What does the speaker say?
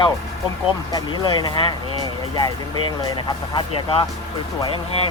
ยวกลมๆแบบนี้เลยนะฮะนี่ใหญ่ๆเบ้งๆเลยนะครับสภาพเกียร์ก็สวยๆแห้งๆ